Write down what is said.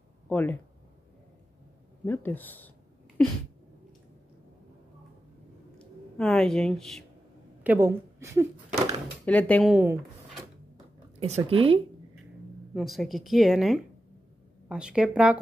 Olha. Meu Deus. Ai, gente. Que bom. Ele tem um... Isso aqui. Não sei o que que é, né? Acho que é pra